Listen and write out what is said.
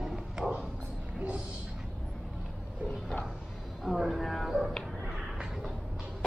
Oh no.